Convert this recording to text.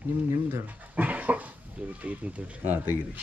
ನಿಮ್ದು. ಹಾಂ, ತೆಗೀರಿ.